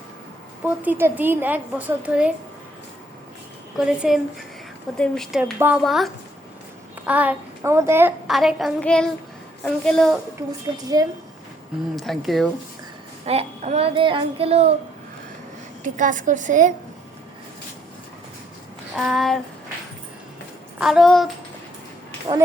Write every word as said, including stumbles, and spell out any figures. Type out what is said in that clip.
প্রতিটা দিন এক বছর ধরে করেছেন আমাদের মিস্টার বাবা। আর আমাদের আরেক আঙ্কেল আঙ্কেলও একটু বুঝতে পারছেন। হুম, thank you. আর আমাদের আঙ্কেলও একটি কাজ করছে। আর আরও। অনেক।